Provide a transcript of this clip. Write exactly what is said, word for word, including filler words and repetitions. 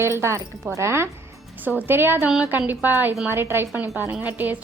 தான் அரைக்க போகிறேன். ஸோ தெரியாதவங்க கண்டிப்பாக இது மாதிரி ட்ரை பண்ணி பாருங்கள். டேஸ்ட்.